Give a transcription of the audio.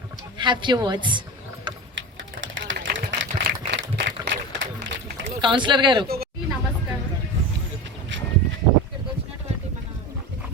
Have few words. Councillor గారు. నమస్కారం. ఇక్కడికి వచ్చినటువంటి మన